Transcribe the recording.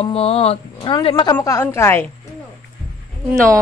Amot. Hindi makamukaon kay? No. No.